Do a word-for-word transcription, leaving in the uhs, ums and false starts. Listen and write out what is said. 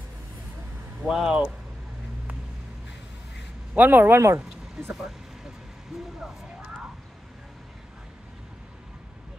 Wow. One more, one more. Isa pa.